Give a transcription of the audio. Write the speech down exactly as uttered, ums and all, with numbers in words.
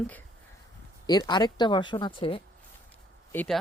এর আরেকটা ভার্সন আছে এটা।